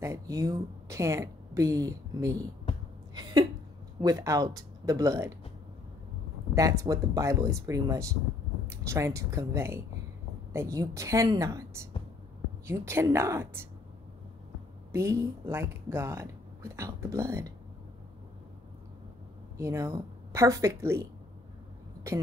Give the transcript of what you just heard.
That you can't be me without the blood. That's what the Bible is pretty much trying to convey. That you cannot be like God without the blood. You know, perfectly. You